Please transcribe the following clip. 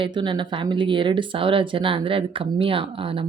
ಆಯಿತು. ನನ್ನ ಫ್ಯಾಮಿಲಿಗೆ 2000 ಜನ ಅಂದರೆ ಅದು ಕಮ್ಮಿ ನಮ್ಮ.